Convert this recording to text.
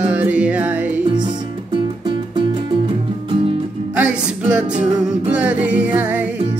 Bloody eyes. Ice blood and bloody eyes.